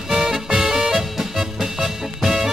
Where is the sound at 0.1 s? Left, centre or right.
Centre.